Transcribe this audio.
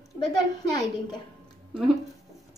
But then, yeah, I didn't care.